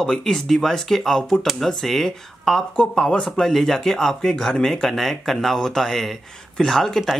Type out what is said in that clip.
अब इस डिवाइस के आउटपुट टर्मिनल से आपको पावर सप्लाई ले जाके आपके घर में कनेक्ट करना होता है। फिलहाल के टाइम।